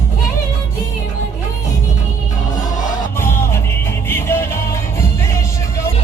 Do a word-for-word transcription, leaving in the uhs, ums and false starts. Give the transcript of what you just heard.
खेळ जीव घेणी. मानी निजला देश.